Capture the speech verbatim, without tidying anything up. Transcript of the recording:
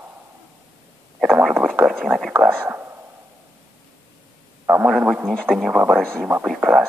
Это может быть картина Пикассо. А может быть, нечто невообразимо прекрасное.